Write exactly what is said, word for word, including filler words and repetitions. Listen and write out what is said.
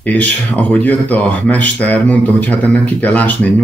És ahogy jött a mester, mondta, hogy hát ennek ki kell ásni egy.